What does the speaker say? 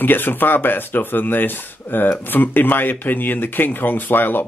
Can get some far better stuff than this. In my opinion, the King Kongs fly a lot